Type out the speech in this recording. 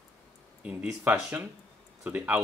In this fashion to the